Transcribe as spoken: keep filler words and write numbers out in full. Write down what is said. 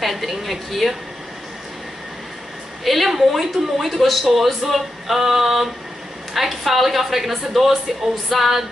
Pedrinha aqui. Ele é muito, muito gostoso. Uh, aqui fala que é uma fragrância doce, ousada.